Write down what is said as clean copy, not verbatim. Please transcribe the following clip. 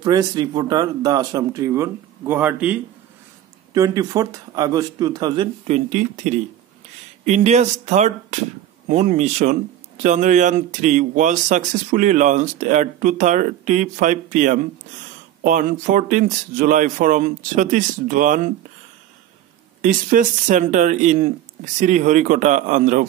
Press reporter, The Assam Tribune, Guwahati, 24th August 2023. India's third moon mission, Chandrayaan-3, was successfully launched at 2:35 p.m. on 14th July from Satish Dhawan Space Center in Sriharikota, Andhra.